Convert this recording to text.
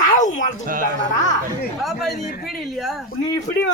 சாவு மாலத்துக்கு. பாப்பா, இது பீடி இல்லையா? நீ இப்படி.